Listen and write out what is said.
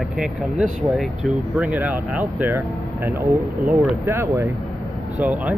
I can't come this way to bring it out there and lower it that way. So I'm